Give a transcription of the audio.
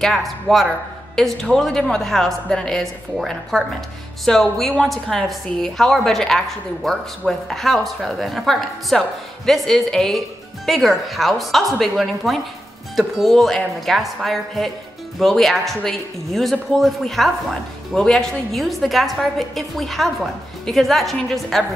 Gas, water is totally different with a house than it is for an apartment. So we want to kind of see how our budget actually works with a house rather than an apartment. So this is a bigger house. Also big learning point, the pool and the gas fire pit. Will we actually use a pool if we have one? Will we actually use the gas fire pit if we have one? Because that changes everything.